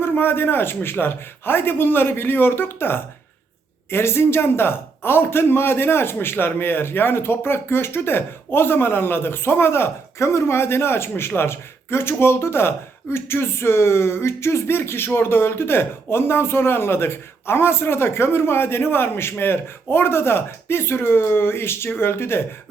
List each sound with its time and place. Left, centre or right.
0.0 s a man's voice: left